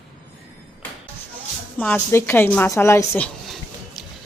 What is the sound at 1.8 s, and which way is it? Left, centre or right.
A woman's voice, centre.